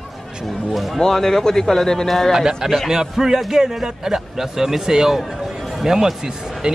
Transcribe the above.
True boy. More never put the color them in the rice. I that me a pray again. That's why me say yo. Me a Matsis.